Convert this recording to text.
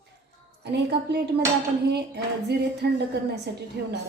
आणि एका प्लेटमध्ये आपण हे जिरे थंड करण्यासाठी ठेवणार.